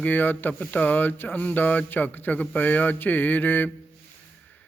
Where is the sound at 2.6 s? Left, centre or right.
Left.